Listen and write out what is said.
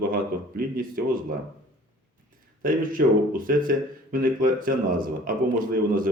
Багатоплідність цього зла. Та й від чого усе це виникла ця назва, або, можливо, називалася.